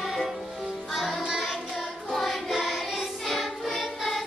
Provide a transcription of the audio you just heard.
Unlike a coin that is stamped with a